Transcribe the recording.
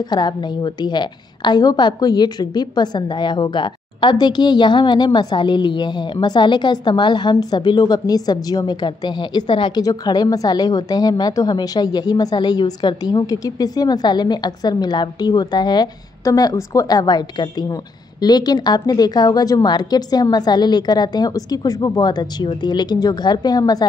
ख़राब नहीं होती है। I hope आपको ये ट्रिक भी पसंद आया होगा। अब देखिए यहाँ मैंने मसाले लिए हैं। मसाले का इस्तेमाल हम सभी लोग अपनी सब्जियों में करते हैं। इस तरह के जो खड़े मसाले होते हैं, मैं तो हमेशा यही मसाले यूज़ करती हूँ, क्योंकि पिसे मसाले में अक्सर मिलावटी होता है तो मैं उसको अवॉइड करती हूँ। लेकिन आपने देखा होगा जो मार्केट से हम मसाले लेकर आते हैं उसकी खुशबू बहुत अच्छी होती है, लेकिन जो घर पे हम मसाले